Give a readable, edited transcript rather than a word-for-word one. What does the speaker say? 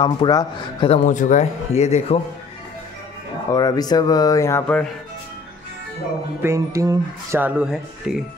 काम पूरा ख़त्म हो चुका है, ये देखो। और अभी सब यहाँ पर पेंटिंग चालू है, ठीक है।